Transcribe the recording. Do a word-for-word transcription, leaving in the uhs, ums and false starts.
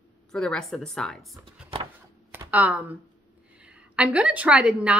for the rest of the sides. Um, I'm gonna try to not